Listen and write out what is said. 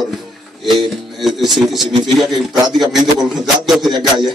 Significa que prácticamente con los datos de acá ya.